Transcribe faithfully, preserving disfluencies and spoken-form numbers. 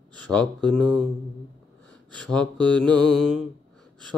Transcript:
স্বপ্ন স্বপ্ন।